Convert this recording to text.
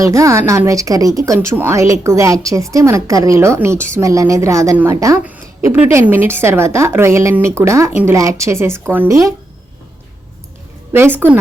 Non veg కర్రీకి కొంచెం oil ఎక్కువగా యాడ్ చేస్తే మనకు కర్రీలో నీచు స్మెల్ అనేది రాదనమాట. ఇప్పుడు 10 మినిట్స్ తర్వాత రొయ్యలన్నీ కూడా ఇందులో యాడ్ చేసేసుకోండి. వేసుకున్న.